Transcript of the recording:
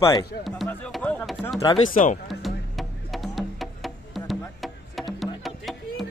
Pai. Travessão.